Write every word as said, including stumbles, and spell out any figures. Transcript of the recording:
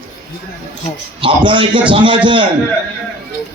आपल्याला एकच सांगायचं आहे.